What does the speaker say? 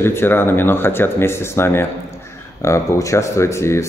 Лютеранами, но хотят вместе с нами поучаствовать и в